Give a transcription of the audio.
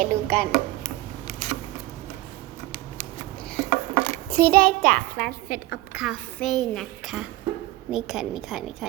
ดูกัน ซื้อได้จากร้านเฟดออฟคาเฟ่นะคะ นี่ค่ะ นี่ค่ะ นี่ค่ะ